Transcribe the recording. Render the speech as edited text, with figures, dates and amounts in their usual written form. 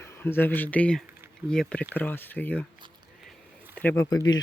Завжди є прикрасою. Треба побільше.